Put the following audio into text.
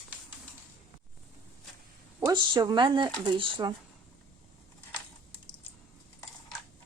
Ось що в мене вийшло.